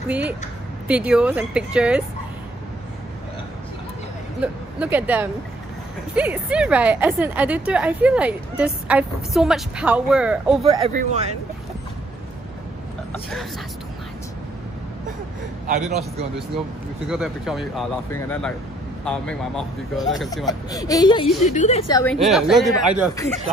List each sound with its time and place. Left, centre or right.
0.8 s speech: centre
4.4 s speech: centre
10.6 s speech: centre
13.1 s speech: centre
17.1 s speech: centre
22.0 s speech: centre